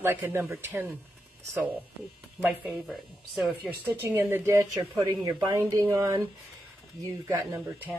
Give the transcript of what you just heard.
Like a number 10 sole, my favorite. So if you're stitching in the ditch or putting your binding on, you've got number 10.